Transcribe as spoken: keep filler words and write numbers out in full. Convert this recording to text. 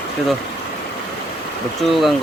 그래도 넙죽한.